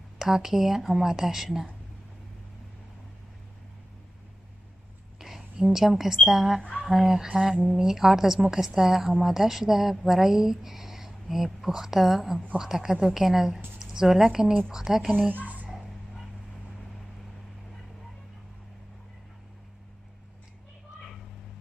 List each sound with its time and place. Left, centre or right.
0.2 s a woman's voice: centre
5.2 s a woman's voice: centre
15.2 s a sound: right